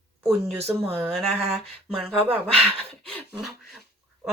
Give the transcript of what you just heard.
อุ่นอยู่เสมอนะคะ เหมือนเขาแบบว่า